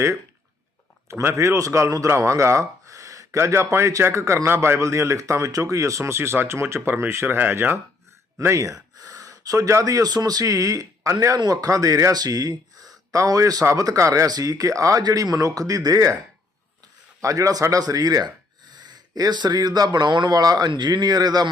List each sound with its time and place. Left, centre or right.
1.1 s a man's voice: right
8.4 s speech: right
11.3 s speech: right
17.2 s speech: right